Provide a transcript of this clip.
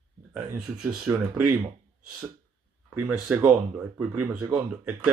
In successione primo, primo e secondo, e poi primo, secondo e terzo.